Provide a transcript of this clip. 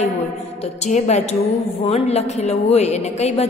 હોય. તો જે બાજુ 1 લખેલો હોય એને કઈ બાજુ?